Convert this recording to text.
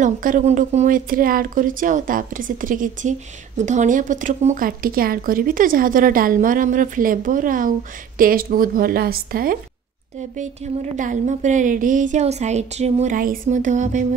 ଲଙ୍କାର ଗୁଣ୍ଡକୁ ମୁଁ ଏଥିରେ ଆଡ଼୍ କରୁଛି ଆଉ ତାପରେ ସେଥିରେ କିଛି ଧନିଆ ପତ୍ରକୁ ମୁଁ କାଟିକି ଆଡ଼୍ କରିବି, ତ ଯାହାଦ୍ୱାରା ଡାଲମାର ଆମର ଫ୍ଲେଭର୍ ଆଉ ଟେଷ୍ଟ ବହୁତ ଭଲ ଆସିଥାଏ। ତ ଏବେ ଏଇଠି ଆମର ଡାଲମା ପୁରା ରେଡ଼ି ହେଇଛି ଆଉ ସାଇଡ଼୍ରେ ମୁଁ ରାଇସ୍ ମଧ୍ୟ ହେବା ପାଇଁ।